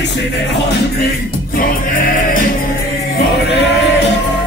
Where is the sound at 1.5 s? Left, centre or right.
Left.